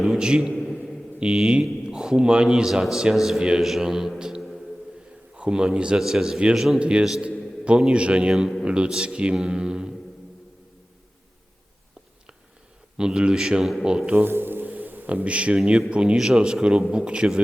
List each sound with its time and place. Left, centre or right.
0.2 s a man's voice: centre
0.8 s mantra: centre
1.9 s a man's voice: centre
4.4 s music: centre
5.4 s speech: centre
6.0 s a man's voice: centre
6.7 s a man's voice: right
13.0 s a man's voice: centre
14.2 s music: right
15.1 s speech: right
16.1 s a man's voice: centre